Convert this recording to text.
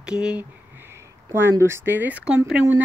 Que cuando ustedes compren una